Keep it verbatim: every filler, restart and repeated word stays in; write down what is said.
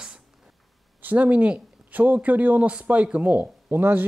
ちなみに長距離用のスパイクも同じ。